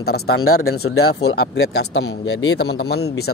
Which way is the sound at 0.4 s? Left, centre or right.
Left.